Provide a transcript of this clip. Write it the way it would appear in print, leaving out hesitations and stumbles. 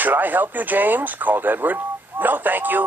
Should I help you, James? Called Edward. No, thank you.